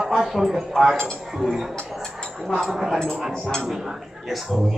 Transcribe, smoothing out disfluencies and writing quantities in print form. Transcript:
Apart from the part of Chuy, kumakanta ka nung ensemble, ha? Yes po.